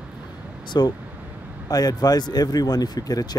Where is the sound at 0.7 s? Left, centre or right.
Left.